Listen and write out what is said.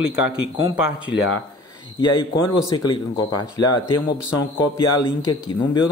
Clicar aqui compartilhar. E aí quando você clica em compartilhar, tem uma opção copiar link aqui. No meu